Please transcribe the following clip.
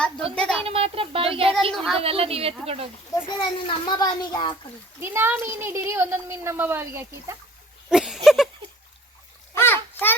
ಒಂದು ಮೀನು ಮಾತ್ರ ಬಾವಿಗೆ ಹಾಕಿ, ಉಳಿದದೆಲ್ಲ ನೀವು ಎತ್ಕೊಂಡು ಹೋಗಿ. ದೊಡ್ಡದನ್ನು ನಮ್ಮ ಬಾವಿಗೆ ಹಾಕಲು. ದಿನಾ ಮೀನು ಹಿಡೀರಿ, ಒಂದೊಂದು ಮೀನು ನಮ್ಮ ಬಾವಿಗೆ ಹಾಕಿ, ಆಯ್ತಾ? ಹಾ.